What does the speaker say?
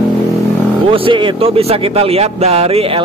Busi itu bisa kita lihat dari